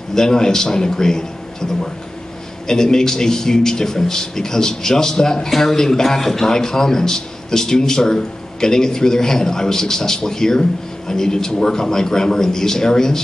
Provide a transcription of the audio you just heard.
Then I assign a grade to the work. And it makes a huge difference because just that parroting back of my comments, the students are getting it through their head. I was successful here. I needed to work on my grammar in these areas.